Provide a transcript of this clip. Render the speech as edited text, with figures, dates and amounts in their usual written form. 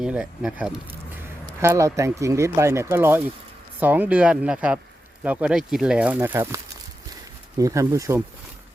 นี้แหละนะครับ ถ้าเราแต่งกิ่งริดใบเนี่ยก็รออีก 2 เดือนนะครับ เราก็ได้กินแล้วนะครับ นี่ท่านผู้ชม